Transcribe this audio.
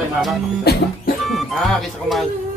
Mama, Ah, kisa ko mahal.